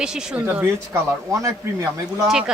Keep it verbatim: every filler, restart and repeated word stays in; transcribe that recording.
বেশি সুন্দর। এটা বেজ কালার, অনেক প্রিমিয়াম এগুলা। ঠিক।